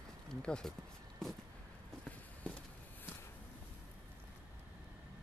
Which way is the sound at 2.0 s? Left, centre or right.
Centre.